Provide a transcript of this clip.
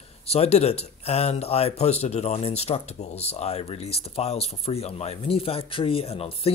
So I did it, and I posted it on Instructables. I released the files for free on MyMiniFactory and on